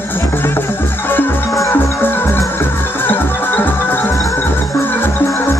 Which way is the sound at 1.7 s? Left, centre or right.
Left.